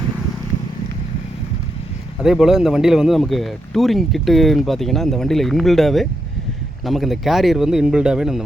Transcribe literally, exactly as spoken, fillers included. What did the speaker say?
அதே போல் இந்த வண்டியில் வந்து நமக்கு டூரிங் கிட்டுன்னு பார்த்தீங்கன்னா, இந்த வண்டியில் இன்பில்டாகவே நமக்கு இந்த கேரியர் வந்து இன்பில்டாகவே இந்த.